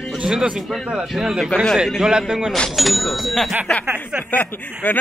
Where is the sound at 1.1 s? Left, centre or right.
Centre.